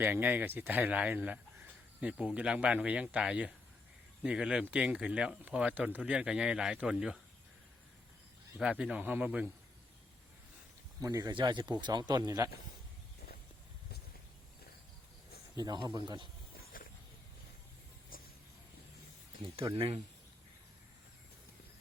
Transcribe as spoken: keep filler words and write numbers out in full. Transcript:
ปลงใหญ่ก็สิตายหลายนั่นละ นี่ปลูกอยู่หลังบ้านก็ยังตายอยู่ นี่ก็เริ่มเก่งขึ้นแล้ว เพราะว่าต้นทุเรียนก็ใหญ่หลายต้นอยู่ สิพาพี่น้องเข้ามาเบิ่ง มื้อนี้ก็จะจะปลูกสองต้นนี่ละ พี่น้องเข้าเบิ่งก่อน นี่ต้นหนึ่ง